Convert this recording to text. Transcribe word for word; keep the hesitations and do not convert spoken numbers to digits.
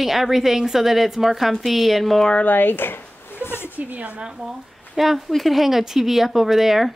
Everything so that it's more comfy and more like... You could put a T V on that wall. Yeah, we could hang a T V up over there.